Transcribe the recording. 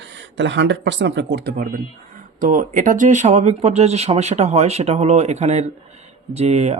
তাহলে 100% আপনি করতে পারবেন। তো এটা যে স্বাভাবিক পর্যায়ে যে সমস্যাটা হয় সেটা হলো এখানের যে